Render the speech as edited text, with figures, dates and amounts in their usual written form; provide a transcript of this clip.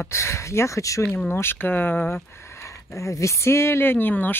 Я хочу немножко веселья, немножко.